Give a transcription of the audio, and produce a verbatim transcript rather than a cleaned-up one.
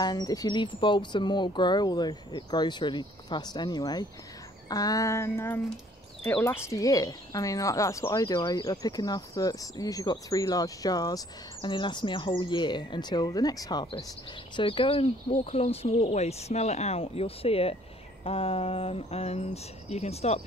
And if you leave the bulbs, then more will grow, although it grows really fast anyway. And um, it will last a year. I mean, that's what I do. I, I pick enough that's usually got three large jars, and they last me a whole year until the next harvest. So go and walk along some waterways, smell it out, you'll see it, um, and you can start